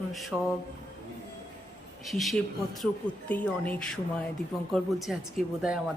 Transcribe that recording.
সব হিসেবপত্র করতেই অনেক সময়। দীপঙ্কর বলছে আজকে বোধহয় আমাদের।